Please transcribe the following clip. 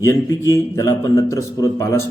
NPK, ज्याला आपण नत्रस्फुरद पालाश.